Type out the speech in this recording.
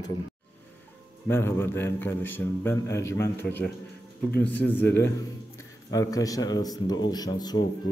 Olun. Merhaba değerli kardeşlerim, ben Ercüment Hoca. Bugün sizlere arkadaşlar arasında oluşan soğukluğu